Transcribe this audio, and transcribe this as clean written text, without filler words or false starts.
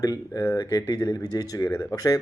KT Jaleel വിജയിച്ചു കയറിയത്. പക്ഷേ